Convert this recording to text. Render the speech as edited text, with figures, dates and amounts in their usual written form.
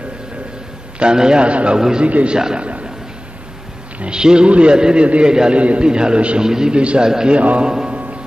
တန်တရားဆိုတော့ဝိသိကိစ္စရှေးဦးတွေကတိတိသိရတာလေးတွေသိထားလို့ရှိရင်ဝိသိကိစ္စကင်းအောင်။